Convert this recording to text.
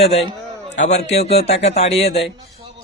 দেয়, আবার কেউ কেউ তাকে তাড়িয়ে দেয়।